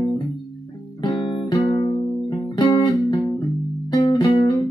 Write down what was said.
(no speech)